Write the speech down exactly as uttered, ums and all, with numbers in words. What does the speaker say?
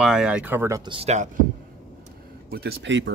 Why I covered up the step with this paper.